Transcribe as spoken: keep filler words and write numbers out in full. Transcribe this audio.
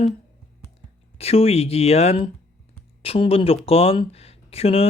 Q이기 위한 충분 조건, Q는.